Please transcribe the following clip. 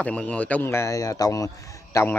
Thì mọi người chung là trồng.